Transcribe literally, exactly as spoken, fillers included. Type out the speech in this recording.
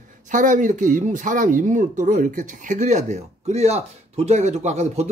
사람이 이렇게 인, 사람 인물들을 이렇게 잘 그려야 돼요. 그래야 도자기가 좋고 아까.